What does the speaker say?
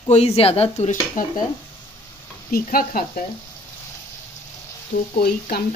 कोई ज़्यादा तुरश खाता है, तीखा खाता है, तो कोई कम।